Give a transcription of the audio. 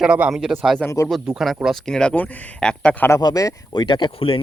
হবে। আমি যেটা সাজেশান করবো, দুখানা ক্রস কিনে রাখুন, একটা খারাপ হবে ওইটাকে খুলে।